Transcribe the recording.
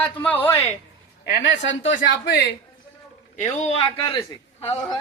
વાતમાં હોય એને સંતોષ આપે એવું આ કરે છે.